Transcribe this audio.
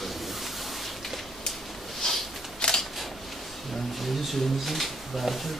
Yani birinci süremizi verdi.